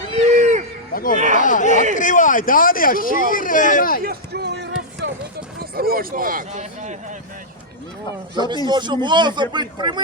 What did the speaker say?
Открывай, Даня, шире! Хорош, Макс. Замість того, щоб гол забити, прийми.